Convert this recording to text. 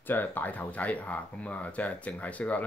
即係大頭仔嚇，咁啊即係淨係識得咧。